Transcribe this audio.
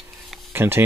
Container.